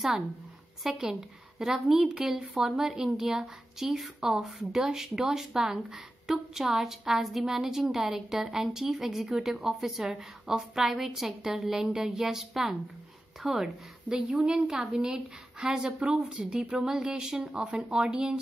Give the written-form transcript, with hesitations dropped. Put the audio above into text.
Sun. Second, Ravneet Gill, former India chief of Deutsche Bank, took charge as the managing director and chief executive officer of private sector lender Yes Bank. Third, the Union Cabinet has approved the promulgation of an